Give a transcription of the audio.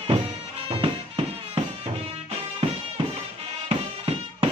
(no speech)